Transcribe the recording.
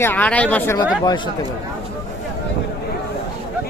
2.5 মাসের মতো বয়স হতে পারে।